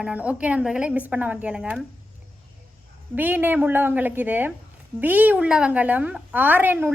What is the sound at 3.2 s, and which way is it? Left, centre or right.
A woman's voice, right.